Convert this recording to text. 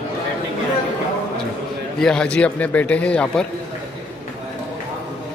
जी, ये हाजी अपने बैठे हैं यहाँ पर।